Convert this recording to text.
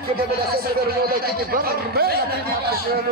Que poderia ser o primeiro gol da equipe vermelha.